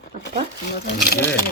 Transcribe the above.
아빠? 이게.